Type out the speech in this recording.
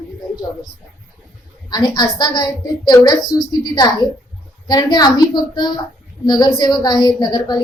काही joggers park. आणि आजतागायत ते तेवढ्याच सुस्थितीत आहे, कारण की आम्ही फक्त नगरसेवक आहेत, नगरपालिका.